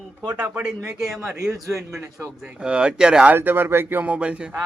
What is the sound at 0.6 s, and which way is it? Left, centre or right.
Speech, centre.